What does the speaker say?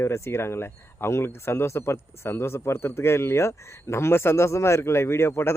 ரசிக்கிறாங்களே, அவங்களுக்கு சந்தோஷப்படுத்துறதுக்கே இல்லையோ, நம்ம சந்தோஷமாக இருக்குல்ல வீடியோ போட்டால்.